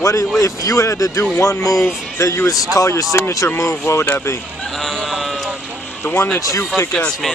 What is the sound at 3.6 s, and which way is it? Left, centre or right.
Speech, left.